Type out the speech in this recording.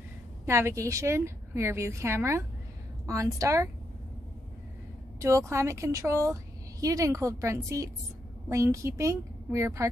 Navigation, rear view camera, OnStar, dual climate control, heated and cooled front seats, lane keeping, rear park.